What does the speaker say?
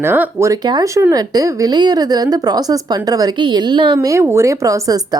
ஒரு கேஷ்யூ நட்டு விளையிறதுலேருந்து ப்ராசஸ் பண்ணுற வரைக்கும் எல்லாமே ஒரே ப்ராசஸ் தான்.